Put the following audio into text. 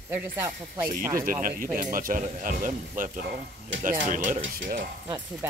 They're just out for playtime. So you just didn't have much out of them left at all. If that's No. 3 litters, yeah. Not too bad.